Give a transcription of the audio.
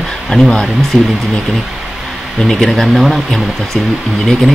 අනිවාර්යයෙන්ම සිවිල් ඉංජිනේර කෙනෙක් වෙන්න ඉගෙන ගන්නවා නම්, එහෙම නැත්නම් සිවිල් ඉංජිනේර කෙනෙක්.